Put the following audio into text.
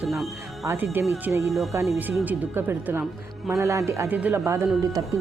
ఆతిథ్యం ఇచ్చిన ఈ లోకాన్ని విసిగించి దుఃఖపెడుతున్నాం. మనలాంటి అతిథుల బాధ నుండి.